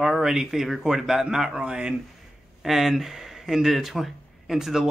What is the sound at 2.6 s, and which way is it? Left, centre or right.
Speech, centre.